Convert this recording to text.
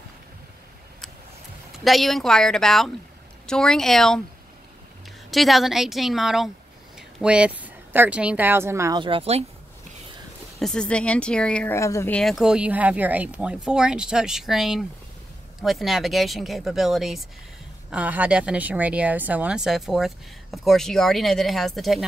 That you inquired about. Touring L, 2018 model with 13,000 miles roughly. This is the interior of the vehicle. You have your 8.4-inch touchscreen with navigation capabilities, high definition radio, so on and so forth. Of course, you already know that it has the